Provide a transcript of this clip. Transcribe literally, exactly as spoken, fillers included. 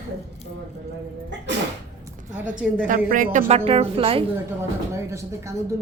একটা চেন দেখাই। তারপরে একটা butterfly। সুন্দর একটা বাটারফ্লাই, এটার সাথে কানের দুল।